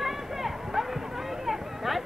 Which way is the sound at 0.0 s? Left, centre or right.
Centre.